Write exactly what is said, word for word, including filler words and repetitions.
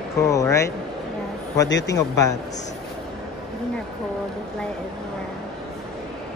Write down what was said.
Cool, right? Yes. What do you think of bats? I think they're cool. They fly everywhere.